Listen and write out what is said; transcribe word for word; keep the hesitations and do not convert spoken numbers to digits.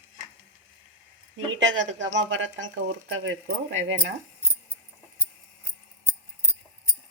ನೀಟಾಗಿ ಅದು ಘಮ ಬರೋ ತನಕ ಹುರ್ಕೋಬೇಕು ರವೆನ.